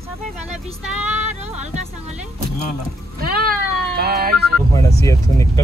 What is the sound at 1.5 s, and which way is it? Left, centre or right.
Music, centre.